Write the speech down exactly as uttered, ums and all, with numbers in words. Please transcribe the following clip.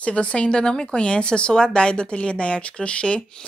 Se você ainda não me conhece, eu sou a Dai do Ateliê Dai Arte Crochê.